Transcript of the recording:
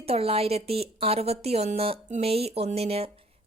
1961 May 1-ന്.